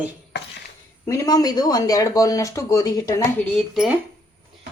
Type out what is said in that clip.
Minimum ಇದು ಒಂದೆರಡು ಬೌಲ್ನಷ್ಟು ಗೋಧಿ ಹಿಟ್ಟನ್ನು ಹಿಡಿಯುತ್ತೆ.